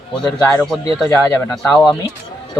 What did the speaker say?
ওদের গায়ের ওপর দিয়ে তো যাওয়া যাবে না, তাও আমি।